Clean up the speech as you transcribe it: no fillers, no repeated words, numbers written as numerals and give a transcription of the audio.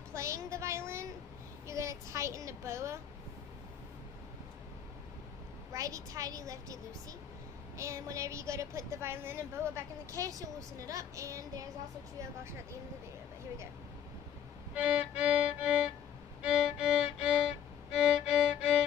Playing the violin, you're going to tighten the boa. Righty-tighty, lefty-loosey. And whenever you go to put the violin and boa back in the case, you'll loosen it up. And there's also trio caution at the end of the video. But here we go.